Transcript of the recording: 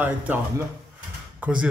Done, because